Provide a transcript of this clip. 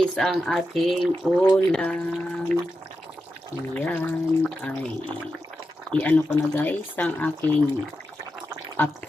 Ang ating ulam. Yan ay i-ano ko na guys ang aking.